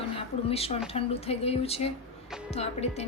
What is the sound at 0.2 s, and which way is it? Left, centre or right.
A woman's voice, centre.